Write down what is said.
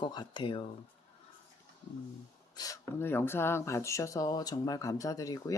것 같아요. 오늘 영상 봐주셔서 정말 감사드리고요.